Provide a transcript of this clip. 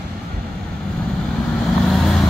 (no speech)